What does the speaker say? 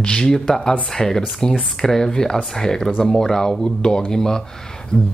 Dita as regras, quem escreve as regras, a moral, o dogma.